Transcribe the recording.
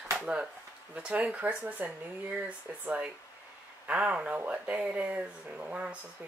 Look, between Christmas and New Year's, it's like, I don't know what day it is and what I'm supposed to be